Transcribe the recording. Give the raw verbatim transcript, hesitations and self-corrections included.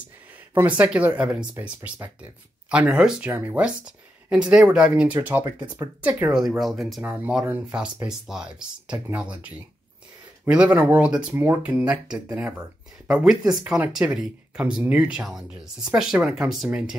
From a secular evidence-based perspective. I'm your host, Jeremy West, and today we're diving into a topic that's particularly relevant in our modern, fast-paced lives, technology. We live in a world that's more connected than ever, but with this connectivity comes new challenges, especially when it comes to maintaining